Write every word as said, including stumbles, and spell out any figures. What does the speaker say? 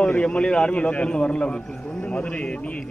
ஒரு எம்எல்ஏ யாருமே லோக்கல்ல வரல அப்படின்னு. மதுரை.